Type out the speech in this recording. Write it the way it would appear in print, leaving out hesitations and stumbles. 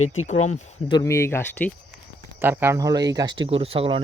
ব্যতিক্রম ধর্মী এই গাছটি, তার কারণ হলো এই গাছটি গরু ছাগল অনেক।